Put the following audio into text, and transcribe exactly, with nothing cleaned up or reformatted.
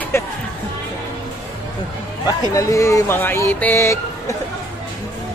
Finally, mga itik.